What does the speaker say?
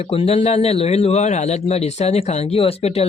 કુંદનલાલને લોહીલુહાણ હાલતમાં ડીસાની ખાનગી હોસ્પિટલ.